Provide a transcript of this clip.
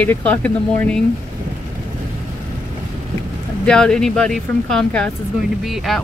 8 o'clock in the morning. I doubt anybody from Comcast is going to be at